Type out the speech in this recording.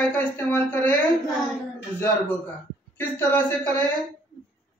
का इस्तेमाल करें? ज़र्ब का। किस तरह से करें?